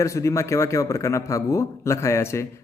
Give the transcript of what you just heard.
સુધીમાં કેવા કેવા પ્રકારના ફાગુઓ લખાયા છે.